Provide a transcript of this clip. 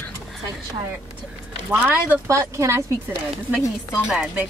Texture. Why the fuck can't I speak today? This is making me so mad.